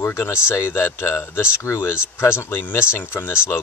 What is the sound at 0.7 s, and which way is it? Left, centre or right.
Speech, left.